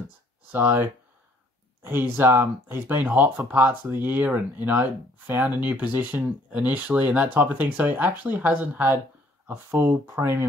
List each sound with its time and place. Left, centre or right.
0.5 s speech: right
3.0 s speech: right
9.5 s speech: right